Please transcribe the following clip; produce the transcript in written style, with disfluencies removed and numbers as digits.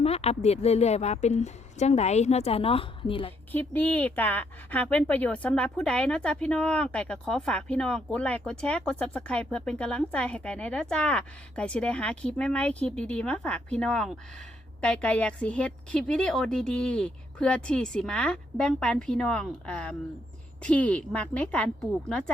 มาอัปเดตเรื่อยๆว่าเป็นจั่งใดเนาะจ้าเนาะ นี่แหละ คลิปนี้กะหากเป็นประโยชน์สำหรับผู้ใดเนาะจ้าพี่น้อง ไก่ก็ขอฝากพี่น้องกดไลค์กดแชร์กดซับสไครบ์เพื่อเป็นกำลังใจให้ไก่แหน่เด้อจ้า ไก่สิได้หาคลิปใหม่ๆ คลิปดีๆ มาฝากพี่น้อง ไก่ก็อยากสิเฮ็ดคลิปวิดีโอดีๆ เพื่อที่สิมาแบ่งปันพี่น้องที่มักในการปลูกเนาะจ้า